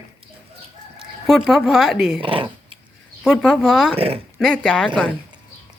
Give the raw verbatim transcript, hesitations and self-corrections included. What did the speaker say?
พูดเพราะๆดิ พูดเพราะๆแม่จ๋าก่อน